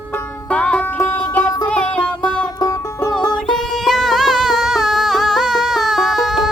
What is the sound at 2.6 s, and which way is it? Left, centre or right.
Music, left.